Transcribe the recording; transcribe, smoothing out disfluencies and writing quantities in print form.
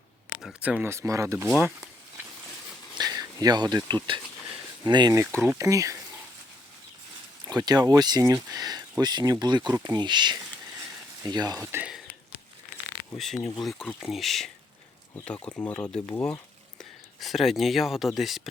Так, це у нас Мара де Буа. Ягоди тут не крупні. Хоча осінню були крупніші ягоди. Осінню були крупніші. Отак от Мара де Буа. Середня ягода десь.